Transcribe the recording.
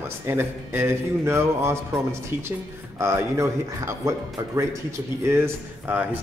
And if you know Oz Pearlman's teaching, you know what a great teacher he is. He's